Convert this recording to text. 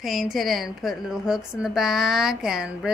Painted and put little hooks in the back and